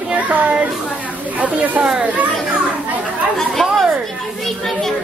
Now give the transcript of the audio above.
Your card. Open your card. Card.